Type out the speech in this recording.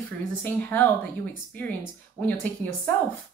Through is the same hell that you experience when you're taking yourself.